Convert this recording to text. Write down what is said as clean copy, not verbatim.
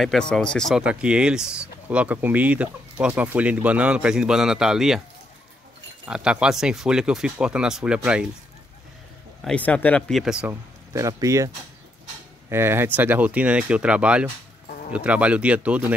Aí, pessoal, você solta aqui eles, coloca comida, corta uma folhinha de banana, o pezinho de banana tá ali, ó. Ah, tá quase sem folha, que eu fico cortando as folhas pra eles. Aí isso é uma terapia, pessoal. Terapia. A gente sai da rotina, né, que eu trabalho. Eu trabalho o dia todo, né?